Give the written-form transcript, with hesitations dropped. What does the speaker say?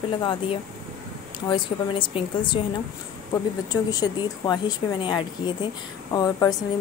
पे लगा दिया और इसके ऊपर मैंने स्प्रिंकल्स जो है ना वो भी बच्चों की शदीद ख्वाहिश पे मैंने ऐड किए थे और पर्सनली।